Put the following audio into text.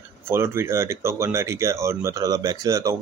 Follow TikTok करना है, ठीक है। और मैं थोड़ा सा बैक से जाता हूँ।